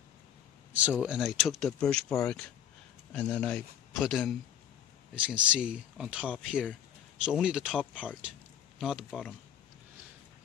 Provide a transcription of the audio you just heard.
So, and I took the birch bark and then I put them, as you can see, on top here. So only the top part, not the bottom.